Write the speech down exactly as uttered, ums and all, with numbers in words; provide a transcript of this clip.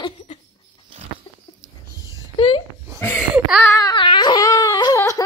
Ah!